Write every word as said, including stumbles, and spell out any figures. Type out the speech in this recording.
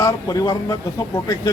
परिवारांना कसं प्रोटेक्शन.